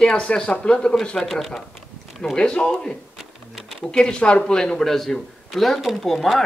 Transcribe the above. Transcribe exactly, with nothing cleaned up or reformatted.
Tem acesso à planta, como você vai tratar? Não resolve. O que eles falaram por aí no Brasil? Planta um pomar.